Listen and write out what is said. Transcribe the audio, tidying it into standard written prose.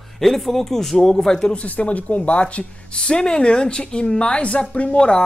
Ele falou que o jogo vai ter um sistema de combate semelhante e mais aprimorado.